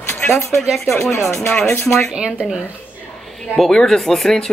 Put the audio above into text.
That's Proyecto Uno. No, it's Marc Anthony. What we were just listening to.